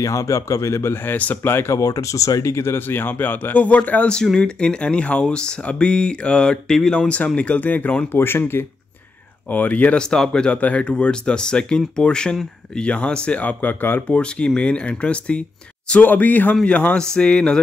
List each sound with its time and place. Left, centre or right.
0.0 s speech: left
1.0 s speech: left
1.7 s speech: left
8.1 s speech: left
9.5 s speech: left
10.0 s speech: centre; by 14.0 s left
14.0 s speech: centre